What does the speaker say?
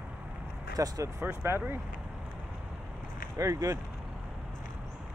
Tested first battery. Very good.